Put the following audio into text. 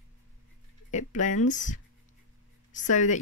It blends so that